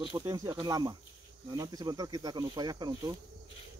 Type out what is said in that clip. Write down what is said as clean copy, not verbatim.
Berpotensi akan lama. Nah, nanti sebentar kita akan upayakan untuk.